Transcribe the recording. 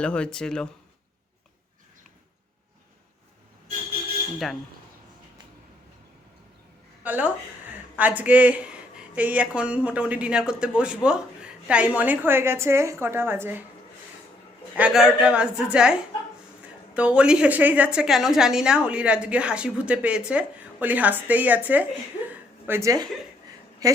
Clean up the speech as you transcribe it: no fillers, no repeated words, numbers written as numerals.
হয়েছিল। ডান। চলো আজকে এই এখন মোটামুটি ডিনার করতে বসবো। টাইম অনেক হয়ে গেছে, কটা বাজে? 11টা বাজতে যায়। তো অলি হেসেই যাচ্ছে, কেন জানি না। অলির আজকে হাসি ভূতে পেয়েছে, অলি হাসতেই আছে। ওই যে।